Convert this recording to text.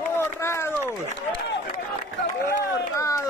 Borrados. Borrados.